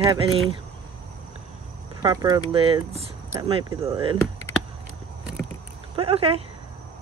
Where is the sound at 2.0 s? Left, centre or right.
Centre.